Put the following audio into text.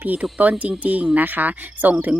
ทุกต้นจริง ๆนะคะ ส่งถึง